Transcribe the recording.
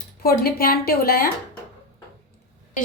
फोडणी फॅन ठेवला या.